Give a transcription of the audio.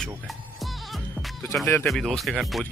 चौक है। तो चलते चलते अभी दोस्त के घर पहुँच।